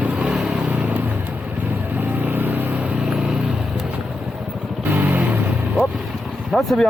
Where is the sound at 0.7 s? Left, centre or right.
Right.